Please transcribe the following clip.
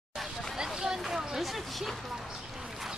Let's go and throw. Those are cheap.